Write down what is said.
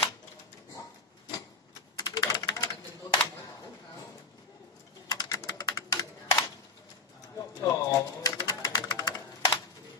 Trời.